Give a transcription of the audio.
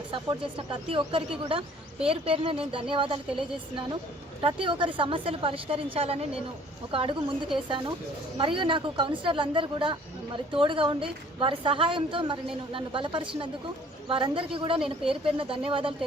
Support చేసిన ప్రతి ఒక్కరికి కూడా పేరు పేరున నేను ధన్యవాదాలు తెలియజేస్తున్నాను. ప్రతి ఒక్కరి సమస్యలు పరిష్కరించాలని నేను ఒక అడుగు ముందుకేశాను. మరియు నాకు కౌన్సిలర్లు అందరూ కూడా మరి తోడుగా ఉండి వారి సహాయంతో మరి నేను నన్ను బలపరిచినందుకు వారందరికీ కూడా నేను పేరు పేరున ధన్యవాదాలు.